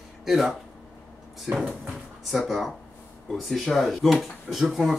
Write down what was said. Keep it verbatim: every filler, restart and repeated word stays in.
Et là, c'est bon, ça part au séchage. Donc, je prends ma